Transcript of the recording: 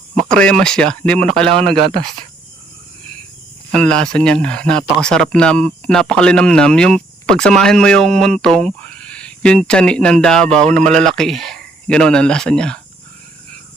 Makrema siya, hindi mo na kailangan ng gatas. Ang lasa niyan, napakasarap na, napakalinamnam. Yung pagsamahin mo yung muntong, yung tiyanik ng Davao na malalaki, ganoon ang lasa niya.